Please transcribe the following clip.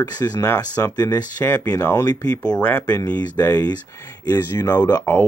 Is not something that's championed. The only people rapping these days is, you know, the